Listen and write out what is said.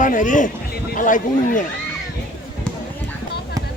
หน่อยดิ อะไรของมึงเนี่ย